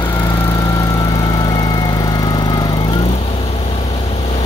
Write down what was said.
(no speech)